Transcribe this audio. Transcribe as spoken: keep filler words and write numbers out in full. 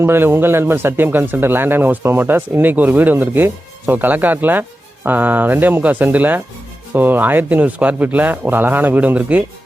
நண்பர்களே, உங்கள் நண்பன் சத்தியம் consultant land and house promoters. இன்றைக்கி ஒரு வீடு வந்திருக்கு. ஸோ களக்காட்டில் ரெண்டே முக்கால் சென்டில், ஸோ ஆயிரத்தி நூறு ஸ்கொயர் ஃபீட்டில் ஒரு அழகான வீடு வந்திருக்கு.